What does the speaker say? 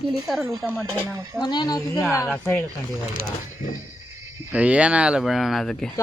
ಗಿಳಿಕಾರಲ್ಲಿ ಊಟ ಮಾಡಿದ್ರೆ ಏನಾಗುತ್ತೆ? ರಸ ಹಿಡ್ಕೊಂಡಿರಲ್ವಾ? ಏನಾಗಲ್ಲ ಬಿಡೋಣ ಅದಕ್ಕೆ.